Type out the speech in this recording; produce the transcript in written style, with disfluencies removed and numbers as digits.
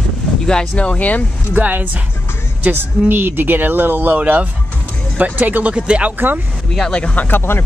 You guys know him. You guys just need to get a little load of. But take a look at the outcome. We got like a couple hundred.